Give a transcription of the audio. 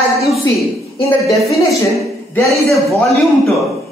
As you see in the definition, there is a volume term.